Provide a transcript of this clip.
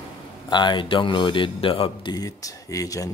I downloaded the update agent.